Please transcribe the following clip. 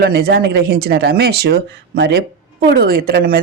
నిజాన్ని గ్రహించిన రమేష్ మరెప్పుడు ఇతరుల మీద.